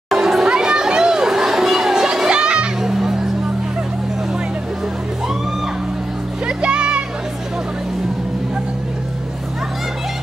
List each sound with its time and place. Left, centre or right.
0.1 s chatter: centre
0.5 s children playing: right
2.8 s music: centre
6.4 s music: right